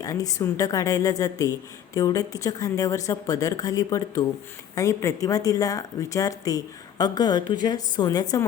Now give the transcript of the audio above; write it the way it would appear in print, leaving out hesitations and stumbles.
आणि सुंठ काढायला जाते. तेवढ्यात तिच्या खांद्यावरचा पदर खाली पडतो आणि प्रतिमा तिला विचारते, अगं तुझ्या सोन्याचं.